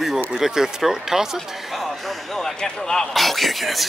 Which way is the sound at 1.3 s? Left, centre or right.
Centre.